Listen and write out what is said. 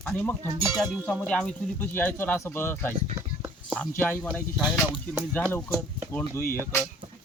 आणि मग थंडीच्या दिवसामध्ये आम्ही चुलीपाशी यायचो ना, असं बसायचो. आमची आई म्हणायची, शाळेला उशीर होईल, जा लवकर, तोंड धुई, हे कर.